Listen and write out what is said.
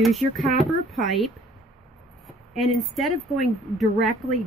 Use your copper pipe, and instead of going directly